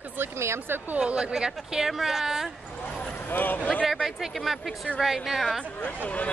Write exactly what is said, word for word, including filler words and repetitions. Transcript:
Cause look at me, I'm so cool. Look, we got the camera. Look at everybody taking my picture right now.